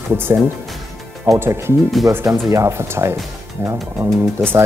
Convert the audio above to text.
Prozent Autarkie über das ganze Jahr verteilt. Ja, und das heißt,